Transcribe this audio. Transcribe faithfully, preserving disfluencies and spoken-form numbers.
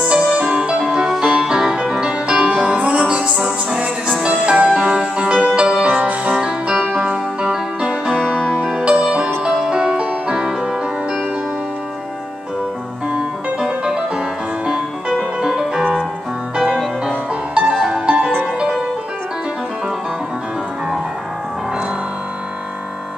Gonna be some changes made.